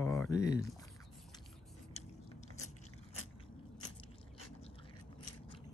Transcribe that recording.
I.